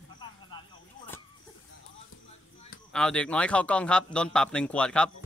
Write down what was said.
เอาเด็กน้อยเข้ากล้องครับโดนปรับ1 ขวดครับ